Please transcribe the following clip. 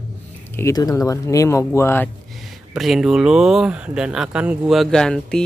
Kayak gitu teman-teman. Ini mau gua bersihin dulu dan akan gua ganti.